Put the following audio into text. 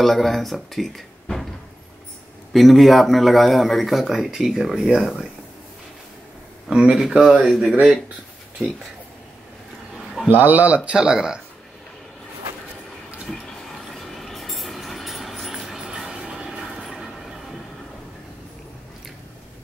लग रहे हैं सब ठीक। पिन भी आपने लगाया अमेरिका का ही, ठीक है, बढ़िया है भाई। America is the great, ठीक। लाल लाल अच्छा लग रहा है।